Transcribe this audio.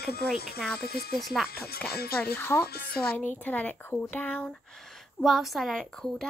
A break now because this laptop's getting really hot, so I need to let it cool down. Whilst I let it cool down,